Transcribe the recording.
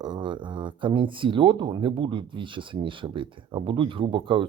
камінці льоду не будуть вдвічі сильніше бити, а будуть, грубо кажучи,